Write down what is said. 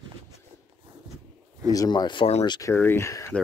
These are my farmer's carry.